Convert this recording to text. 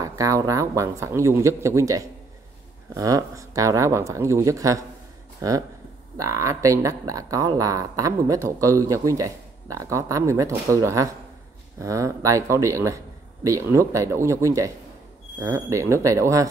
Cao ráo bằng phẳng vuông vức nha quý anh chị. Đó, cao ráo bằng phẳng vuông vức ha. Đó, đã trên đất đã có là 80 m thổ cư nha quý anh chị, đã có 80 m thổ cư rồi ha. Đó, đây có điện nè, điện nước đầy đủ nha quý anh chị. Đó, điện nước đầy đủ ha.